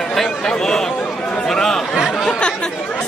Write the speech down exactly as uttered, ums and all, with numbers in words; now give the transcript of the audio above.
Hey, hey, what up?